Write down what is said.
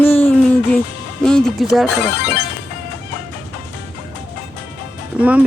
Miydi? Neydi güzel karakter. Ama.